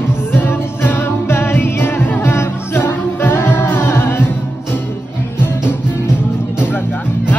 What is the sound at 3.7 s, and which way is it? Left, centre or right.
Music, left.